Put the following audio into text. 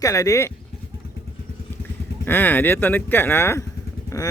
Dekat lah, dik. Ha, dia datang dekat lah.